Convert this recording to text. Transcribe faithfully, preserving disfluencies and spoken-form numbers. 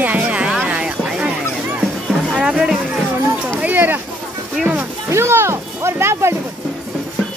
ஒரு நிமிஷம் ஐயா, இருமாமா, இருங்க, ஒரு பேக்.